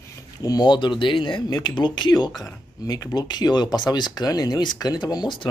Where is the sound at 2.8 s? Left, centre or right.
Left.